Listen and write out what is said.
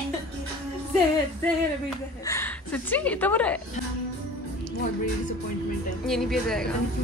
जहर, जहर है भाई, जहर। सच्ची इतना बुरा है? बहुत बड़ी डिसअपॉइंटमेंट है। ये नहीं पिया जाएगा।